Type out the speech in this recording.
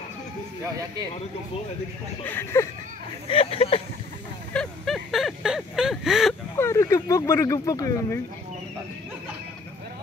Yo, yakin. Baru gebuk ya ini.